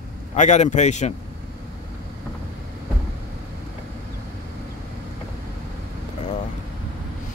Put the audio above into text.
I got impatient.